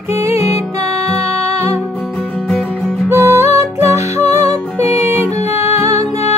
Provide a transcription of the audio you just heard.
Kita? Ba't lahat biglang